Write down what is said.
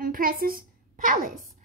Empress's palace.